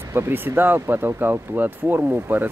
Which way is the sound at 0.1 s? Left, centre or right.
Right.